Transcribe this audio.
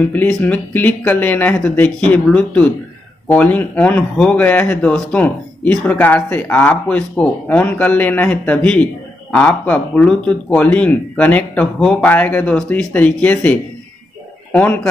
Simply इसमें click कर लेना है। तो देखिए Bluetooth calling on हो गया है दोस्तों। इस प्रकार से आपको इसको ऑन कर लेना है, तभी आपका Bluetooth calling connect हो पाएगा दोस्तों। इस तरीके से ऑन।